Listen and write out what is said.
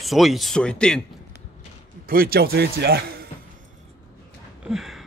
所以水电可以叫这一家。